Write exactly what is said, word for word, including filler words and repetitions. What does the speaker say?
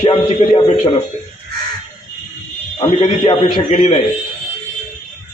आमची कधी अपेक्षा नसते. आम्ही कधी ती अपेक्षा केली नाही.